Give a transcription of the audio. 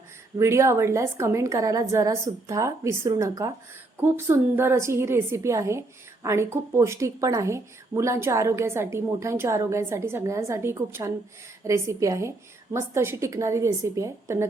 Video आवडल्यास comment करायला जरासुद्धा विसरू नका. खूप सुंदर अशी ही रेसिपी आहे आणि खूप पौष्टिक पण आहे. मुलांच्या आरोग्यासाठी, मोठ्यांच्या आरोग्यासाठी, सगळ्यांसाठी खूप छान रेसिपी आहे. मस्त अशी टिकणारी रेसिपी आहे. तर.